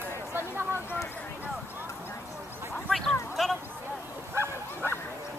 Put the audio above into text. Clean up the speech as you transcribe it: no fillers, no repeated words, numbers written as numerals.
Let me know how it goes. Let me know. Break. Tunnel.